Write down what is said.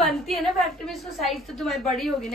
बनती है ना फैक्ट्री में, इसको साइज तो तुम्हारी बड़ी होगी ना।